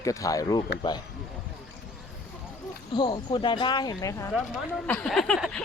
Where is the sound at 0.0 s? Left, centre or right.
Left.